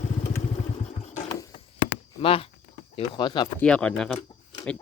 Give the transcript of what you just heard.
มา เดี๋ยวขอสับเจียก่อนนะครับ ไม่